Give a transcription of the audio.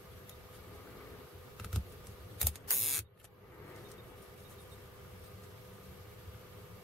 (no speech)